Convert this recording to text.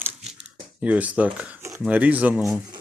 І ось так нарізаного.